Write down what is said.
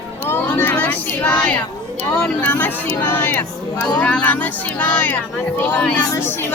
ఓం నమ శివాయ, ఓం నమ శివాయ, ఓం నమ శివాయ, ఓం నమ శివాయ.